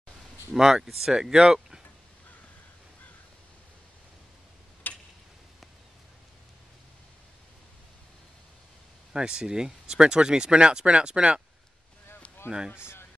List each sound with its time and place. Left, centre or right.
0.5 s speech: centre
1.1 s speech: centre
4.9 s tick-tock: left
9.1 s speech: centre
12.7 s speech: left